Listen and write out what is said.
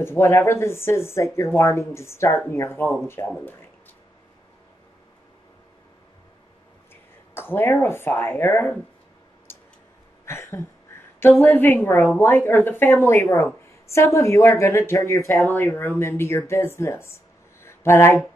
With whatever this is that you're wanting to start in your home, Gemini. Clarifier. The living room, or the family room. Some of you are going to turn your family room into your business. But I